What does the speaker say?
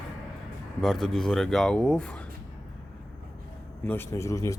Bardzo dużo regałów. Nośność również.